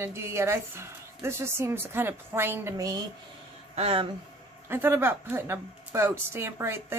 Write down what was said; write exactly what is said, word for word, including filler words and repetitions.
Do yet. I th this just seems kind of plain to me. Um, I thought about putting a boat stamp right there.